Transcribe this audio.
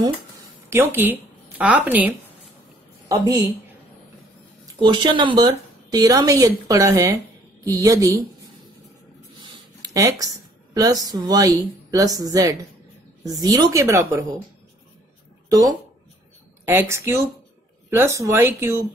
हूं, क्योंकि आपने अभी क्वेश्चन नंबर 13 में यह पढ़ा है कि यदि x plus y plus z 0 के बराबर हो तो x cube plus y cube।